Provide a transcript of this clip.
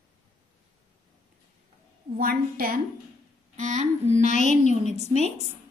110 and 9 units makes